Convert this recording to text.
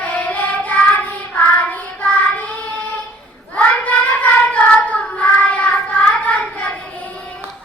केले त्यांनी पाणी पाणी, वंदन करतो तुम्हा या स्वातंत्र्य दिनी.